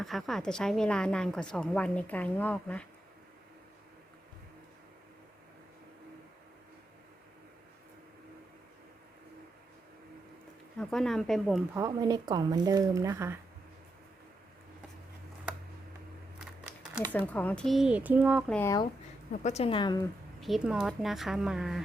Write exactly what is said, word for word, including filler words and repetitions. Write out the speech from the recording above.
นะคะก็อาจจะใช้เวลานานกว่า สอง วันในการงอกนะ เราก็นำไปบ่มเพาะไว้ในกล่องเหมือนเดิมนะคะ ในส่วนของที่ที่งอกแล้ว เราก็จะนำพีทมอสนะคะมา